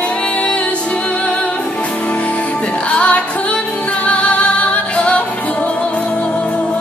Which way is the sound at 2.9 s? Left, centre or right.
Left.